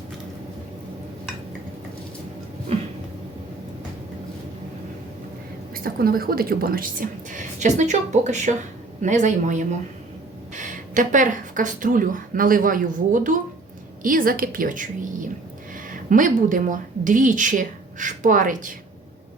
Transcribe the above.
Ось так воно виходить у баночці. Чесночок поки що не займаємо. Тепер в каструлю наливаю воду і закип'ячую її. Ми будемо двічі шпарить.